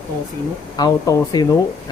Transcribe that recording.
โตซีนุ อัลโตซีนุ